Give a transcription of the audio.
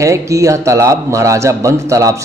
है कि यह तालाब महाराजा बंद तालाब।